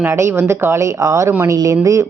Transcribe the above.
நடை வந்து காலை 6 மணிலேருந்து.